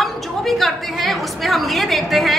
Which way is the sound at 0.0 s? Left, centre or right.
Centre.